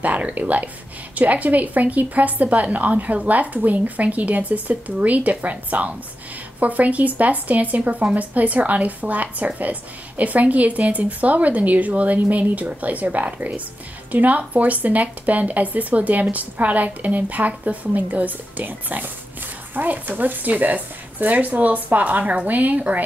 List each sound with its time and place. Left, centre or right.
0.0 s speech: right